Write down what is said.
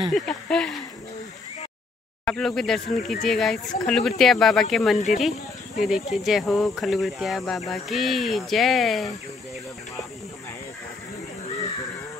आप लोग भी दर्शन कीजिएगा इस खलुवृत्तिया बाबा के मंदिर की। ये देखिए, जय हो खलुवृत्तिया बाबा की जय।